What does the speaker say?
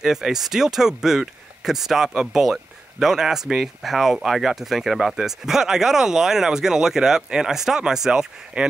If a steel toe boot could stop a bullet. Don't ask me how I got to thinking about this, but I got online and I was gonna look it up and I stopped myself and